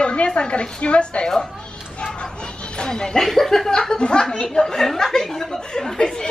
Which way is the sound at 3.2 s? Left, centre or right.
Centre.